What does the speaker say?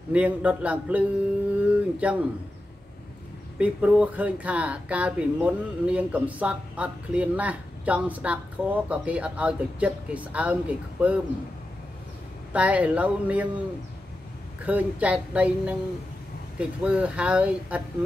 នាងដុតឡើងភ្លឺអញ្ចឹង ពីព្រោះឃើញថាកាលពីមុននាងកំសត់អត់ឃ្លានណាស់ ចង់ស្ដាប់ធម៌ក៏គេអត់ឲ្យទៅចិត្ត គេស្អើមគេខ្ពើម តែឥឡូវនាងឃើញចេតិយនឹងគេធ្វើហើយឥត។